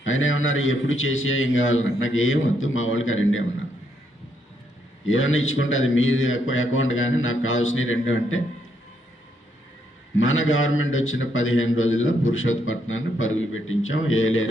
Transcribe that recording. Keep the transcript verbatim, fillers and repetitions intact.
ఆయన ఏమన్నారు, ఎప్పుడు చేసి ఏం కావాలన్నారు. నాకు ఏం వద్దు, మా వాళ్ళకి ఆ రెండే ఉన్నారు, ఏమన్నా ఇచ్చుకుంటే అది మీ అకౌంట్ కానీ నాకు కావాల్సినవి రెండు అంటే మన గవర్నమెంట్ వచ్చిన పదిహేను రోజుల్లో పురుషోత్తపట్నాన్ని పరుగులు పెట్టించాం. ఏలేరు.